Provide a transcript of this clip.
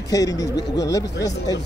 Educating these, let's.